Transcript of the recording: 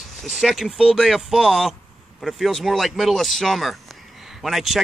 The second full day of fall, but it feels more like middle of summer. When I check